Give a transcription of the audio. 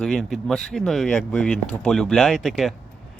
Він під машиною, якби він то полюбляє таке.